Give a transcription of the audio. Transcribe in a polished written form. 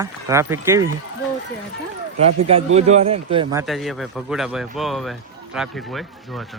Traffic કેવી છે? બહુ છે. ટ્રાફિક આજ બુધવાર છે ને તો એ માતાજી ભાઈ ભગુડા ભાઈ બહુ હવે ટ્રાફિક હોય. જુઓ તમે.